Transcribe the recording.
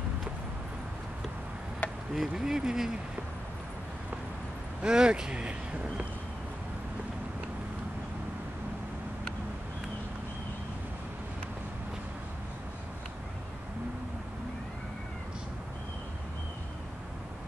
Okay.